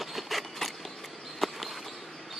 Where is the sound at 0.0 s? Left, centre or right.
Centre.